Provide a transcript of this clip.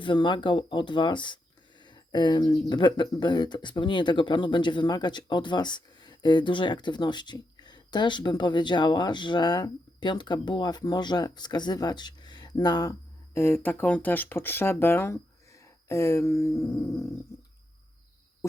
Wymagał od Was, spełnienie tego planu będzie wymagać od Was dużej aktywności. Też bym powiedziała, że piątka buław może wskazywać na taką też potrzebę.